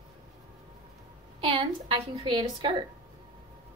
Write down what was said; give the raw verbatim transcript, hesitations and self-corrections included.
And I can create a skirt.